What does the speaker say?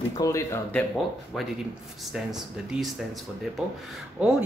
We call it a deadbolt. YDD stands, the D stands for deadbolt. All